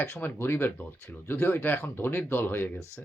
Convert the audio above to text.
একসময় গরিবের দল ছিল, যদিও এটা এখন ধনীর দল হয়ে গেছে।